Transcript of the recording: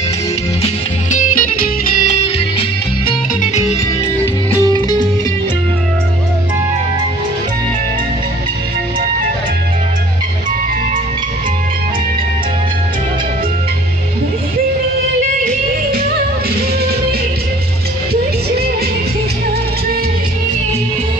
बसने लगी आँखों में कुछ ऐसे सपने।